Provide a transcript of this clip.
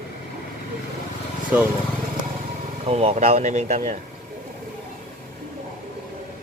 Sườn nè, không mọt đâu anh em yên tâm nha.